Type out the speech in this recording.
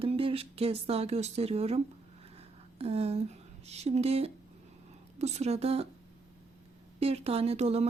Bir kez daha gösteriyorum. Şimdi bu sırada bir tane dolama.